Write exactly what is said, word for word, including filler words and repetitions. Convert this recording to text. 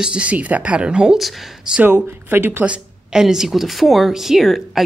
Just to see if that pattern holds. So if I do plus n is equal to four here, I